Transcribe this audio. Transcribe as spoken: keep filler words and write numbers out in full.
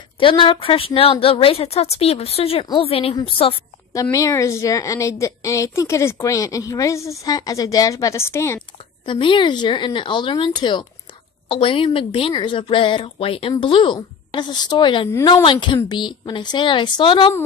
They'll never crash now, they'll race at top speed with Sergeant Mulvaney himself. The mayor is there, and I, and I think it is grand, and he raises his hat as I dash by the stand. The mayor is there, and the alderman too, all waving big banners of red, white, and blue. That is a story that no one can beat when I say that I saw them.